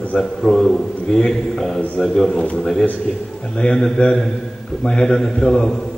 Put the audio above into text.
Закрыл дверь, задернул занавески. And lay on the bed and put my head on the pillow.